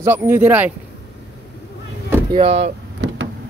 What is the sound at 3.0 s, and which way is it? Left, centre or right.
Vehicle, right.